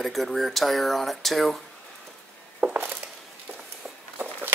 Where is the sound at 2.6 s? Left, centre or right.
Right.